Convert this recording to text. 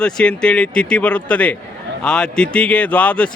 ಅಂತೇಳಿ ತಿಥಿ ಬರುತ್ತದೆ. ಆ ತಿಥಿಗೆ ದ್ವಾದಶಿ.